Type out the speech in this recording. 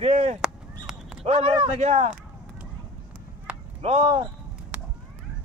রে ও লড়ত না গিয়া লড়।